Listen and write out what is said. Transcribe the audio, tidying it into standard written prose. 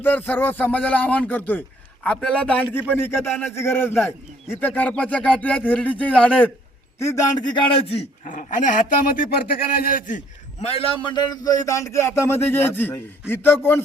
तर सर्व समाजाला आवाहन करतोय, आपल्याला दांडकी पण विकत आणायची गरज नाही. इथं करपाच्या काठ्यात हिरडीची झाड आहेत, ती दांडकी काढायची आणि हातामध्ये प्रत्येकाने घ्यायची. महिला मंडळात सुद्धा ही दांडकी हातामध्ये घ्यायची. इथं कोण.